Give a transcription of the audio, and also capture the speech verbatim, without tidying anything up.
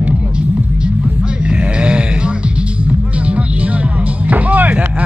Yeah. That